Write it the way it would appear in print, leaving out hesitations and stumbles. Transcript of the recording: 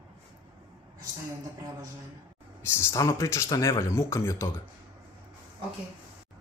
Pa šta je onda prava žena? Mislim, stalno pričaš šta ne valja, muka mi od toga. Okej.